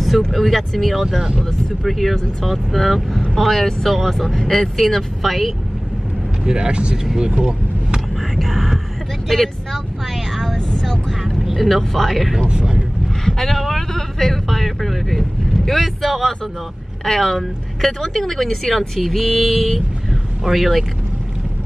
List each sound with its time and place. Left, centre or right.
0.3 s speech: centre
6.4 s speech: right
7.2 s vehicle: right
8.4 s speech: centre
9.3 s vehicle: centre
10.8 s speech: centre
15.5 s vehicle: centre
15.8 s speech: centre